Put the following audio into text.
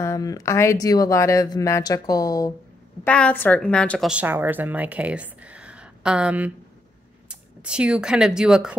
I do a lot of magical baths or magical showers in my case, to kind of do a